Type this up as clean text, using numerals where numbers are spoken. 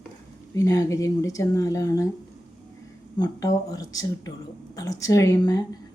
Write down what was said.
വിനാഗിരിയും കൂടി ചെന്നാലാണ് മുട്ട ഉറച്ച് കിട്ടുള്ളൂ. തിളച്ച് കഴിയുമ്പോൾ.